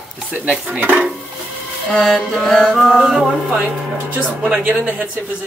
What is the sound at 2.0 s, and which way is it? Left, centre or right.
Music, centre.